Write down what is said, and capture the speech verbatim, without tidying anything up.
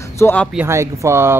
सो आप यहाँ एक